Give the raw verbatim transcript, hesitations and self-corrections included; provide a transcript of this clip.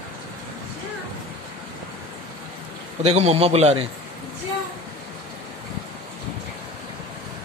वो देखो मम्मा बुला रहे हैं।